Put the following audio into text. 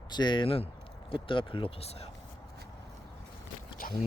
어제는 꽃대가 별로 없었어요.